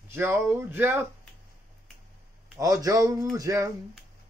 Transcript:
Georgia, oh Georgia.